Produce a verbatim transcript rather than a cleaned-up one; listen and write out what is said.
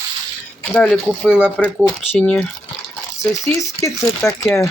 Далі купила прикопчені сосиски. Це таке.